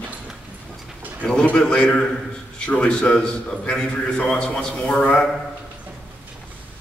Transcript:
And a little bit later, Shirley says, "A penny for your thoughts once more, Rod?"